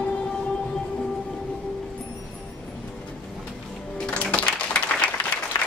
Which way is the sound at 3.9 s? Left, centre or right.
Centre.